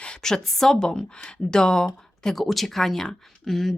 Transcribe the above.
Przed sobą do tego uciekania.